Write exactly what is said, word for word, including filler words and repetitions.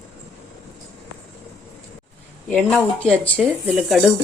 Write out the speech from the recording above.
எண்ணெய் ஊற்றியாச்சு. இதில் கடுகு.